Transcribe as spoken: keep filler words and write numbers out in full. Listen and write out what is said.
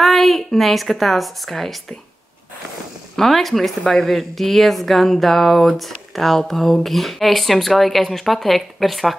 Vai neizskatās skaisti? Man liekas, man istabā jau ir diezgan daudz telpaugi. Es jums galīgi aizmirsu pateikt, bet es.